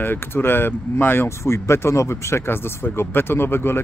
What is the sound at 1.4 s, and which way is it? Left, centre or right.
Speech, left.